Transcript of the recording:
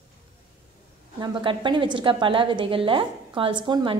நம்ம கட் பண்ணி வச்சுருக்க பலா விதைகளில் 1/4 ஸ்பூன்.